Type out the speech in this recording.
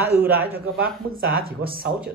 Ưu đãi cho các bác mức giá chỉ có 6 triệu.